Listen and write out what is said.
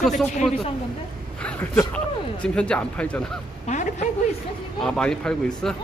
그 제일 비싼 건데? 지금 현재 안 팔잖아. 많이 팔고 있어 지금. 아, 많이 팔고 있어?